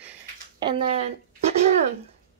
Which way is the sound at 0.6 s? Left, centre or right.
Centre.